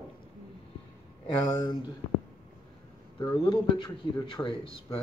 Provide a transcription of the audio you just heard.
And they're a little bit tricky to trace, but